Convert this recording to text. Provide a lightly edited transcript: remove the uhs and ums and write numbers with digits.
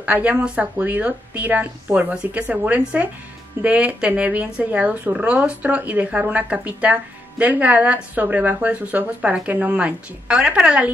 Hayamos sacudido, tiran polvo, así que asegúrense de tener bien sellado su rostro y dejar una capita delgada sobre bajo de sus ojos para que no manche. Ahora para la